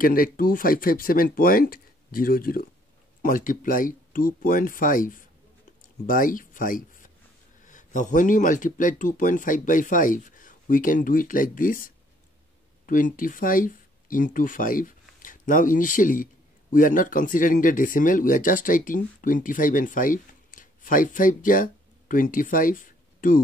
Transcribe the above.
can write 2557.00. Multiply 2.5 by 5. Now when we multiply 2.5 by 5, we can do it like this: 25 into 5. Now initially we are not considering the decimal, we are just writing 25 and 5. 5 5 ja 25, 2.